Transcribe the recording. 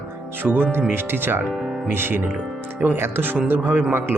সুগন্ধি মিষ্টি চার মিশিয়ে নিল এবং এত সুন্দরভাবে মাখলো।